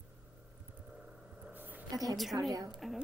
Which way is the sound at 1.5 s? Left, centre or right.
Right.